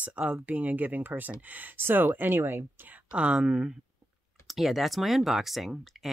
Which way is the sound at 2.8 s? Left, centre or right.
Right.